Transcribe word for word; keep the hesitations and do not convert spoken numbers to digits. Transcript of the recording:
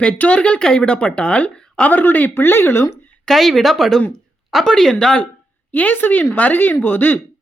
பெற்றோர்கள் கைவிடப்பட்டால் அவர்களுடைய பிள்ளைகளும் கைவிடப்படும். அப்படி என்றால் இயேசுவின் வருகையின் போது